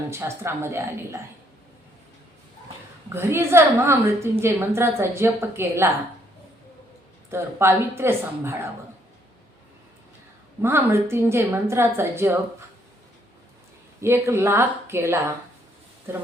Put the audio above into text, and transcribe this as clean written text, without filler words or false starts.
शास्त्रामध्ये आलेला आहे. घरी जर महामृत्युंजय मंत्राचा जप केला तर पावित्र्य सांभाळावं. महामृत्युंजय मंत्राचा जप 1 लाख केला तर.